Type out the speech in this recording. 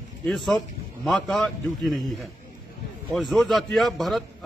ये सब माँ का ड्यूटी नहीं है। और जो जातियाँ भारत।